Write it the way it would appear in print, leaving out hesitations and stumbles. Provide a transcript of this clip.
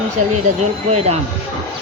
মিশালি, এটা জলপাই, এটা আম।